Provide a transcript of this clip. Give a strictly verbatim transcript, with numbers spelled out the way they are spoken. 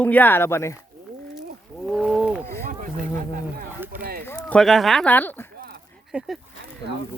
ทุ่งหญ้าแล้วบัดนี้ โอ้ ข่อยกระขาสัน